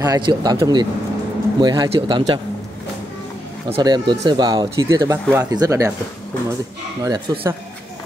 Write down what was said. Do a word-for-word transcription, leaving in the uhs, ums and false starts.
Hai triệu tám trăm nghìn, mười hai triệu tám trăm. Còn sau đây em Tuấn sẽ vào chi tiết cho bác. Loa thì rất là đẹp rồi, không nói gì, loa đẹp xuất sắc.